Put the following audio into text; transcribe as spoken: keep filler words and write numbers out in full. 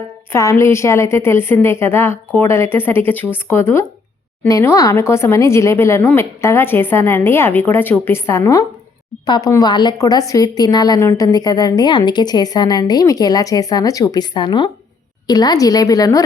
Family విషయాలు అయితే తెలిసిందే కదా, కోడలైతే సరిగ్గా చూసుకోదు. నేను ఆమె కోసమని జిలేబీలను మెత్తగా చేశానండి, అవి కూడా చూపిస్తాను. పాపం వాళ్ళకి కూడా స్వీట్ తినాలని ఉంటుంది కదండి, అందుకే చేశానండి. మీకు ఎలా చేశానో చూపిస్తాను. ఇలా జిలేబీలను.